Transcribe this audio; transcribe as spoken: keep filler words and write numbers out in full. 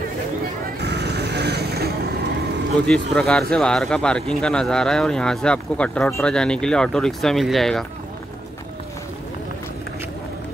कुछ इस प्रकार से बाहर का पार्किंग का नज़ारा है और यहाँ से आपको कटरा वटरा जाने के लिए ऑटो रिक्शा मिल जाएगा।